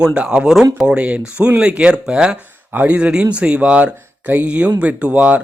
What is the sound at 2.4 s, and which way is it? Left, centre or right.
Speech, right.